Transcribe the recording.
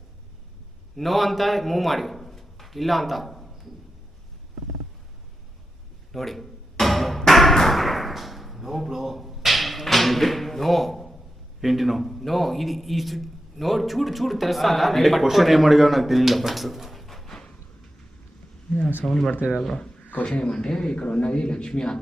No ಅಂತ move ಮಾಡಿ, ಇಲ್ಲ ಅಂತ ನೋಡಿ. No bro, no. ఏంటి నో? నో, ఇది ఈ నో, చూడు చూడు, తెలుస్తుందా? అంటే క్వశ్చన్ ఏం అడిగావు నాకు తెలియదు ఫస్ట్. ಸೌಂಡ್ ಬರ್ತಿದೆ ಅಲ್ವಾ? క్వశ్చన్ ఏమంటే ఇక్కడ ఉన్నది లక్ష్మీ.